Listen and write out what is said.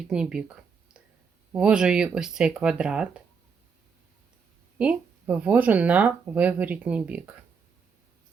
Бік. Ввожу її ось цей квадрат і вивожу на виворітній бік.